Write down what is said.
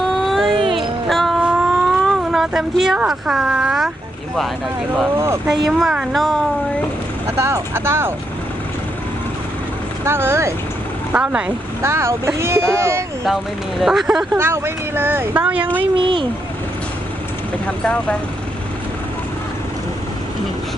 ยน้องนอนเต็มที่แล้วเหรอคะ ยิ้มหวานหน่อยยิ้มหวาน นายยิ้มหวานหน่อย อาเต้าอาเต้าเต้าเอ้ย เต้าไหน เต้าบิ เต้าง เต้าไม่มีเลย เต้าไม่มีเลย เต้ายังไม่มี ไปทำเต้าไป